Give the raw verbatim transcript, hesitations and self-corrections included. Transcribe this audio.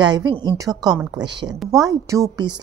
Diving into a common question. Why do peace